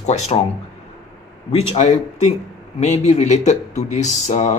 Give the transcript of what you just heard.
Quite strong, which I think may be related to this.